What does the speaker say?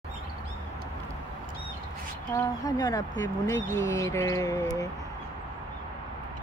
한연 앞에 모내기를.